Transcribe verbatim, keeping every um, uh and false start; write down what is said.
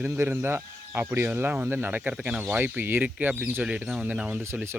இருந்திருந்தால் அப்படியெல்லாம் வந்து நடக்கிறதுக்கான வாய்ப்பு இருக்குது அப்படின்னு சொல்லிட்டு தான் வந்து நான் வந்து சொல்லி.